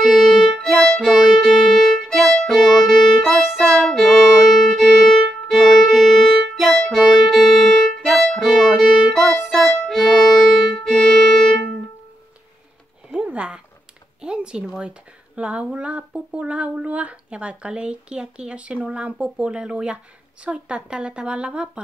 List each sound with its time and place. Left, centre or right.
0.0 s violin: centre
0.6 s violin: centre
2.0 s violin: centre
3.3 s music: centre
3.9 s violin: centre
9.8 s violin: centre
10.9 s violin: centre
13.1 s a sound: right
20.4 s speech: right